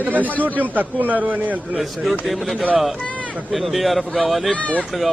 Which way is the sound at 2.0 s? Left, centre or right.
Centre.